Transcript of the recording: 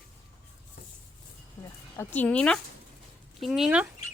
เดี๋ยวเอากิ่งนี้เนาะ กิ่งนี้เนาะ